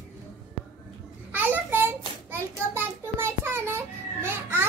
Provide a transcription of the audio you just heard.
Hello friends, welcome back to my channel. मैं आज